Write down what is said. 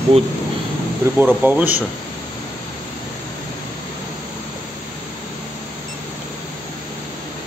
Будет прибора повыше.